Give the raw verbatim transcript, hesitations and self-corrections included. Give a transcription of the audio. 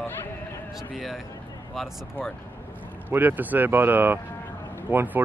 Should be a, a lot of support. What do you have to say about uh, one forty?